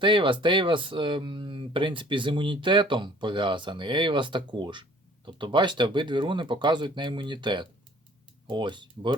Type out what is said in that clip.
Тейвас. Тейвас, в принципі, з імунітетом пов'язаний, Ейвас також. Тобто, бачите, обидві руни показують на імунітет. Ось.